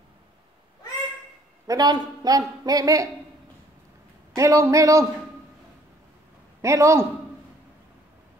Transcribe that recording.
ไปนอนนอนเมะเมะ เมะลงเมะลง เมะลง